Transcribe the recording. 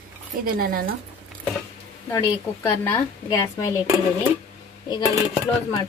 ಇದನ್ನು ನಾನು ನೋಡಿ ಕುಕ್ಕರ್ನ ಗ್ಯಾಸ್ ಮೇಲೆ ಇಟ್ಟಿದ್ದೀನಿ. ಈಗ ಲಿಡ್ ಕ್ಲೋಸ್.